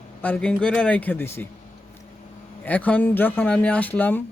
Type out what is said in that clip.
Parking করে রাইখা দিছি। এখন যখন আমি আসলাম।